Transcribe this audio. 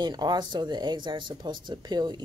And also the eggs are supposed to peel.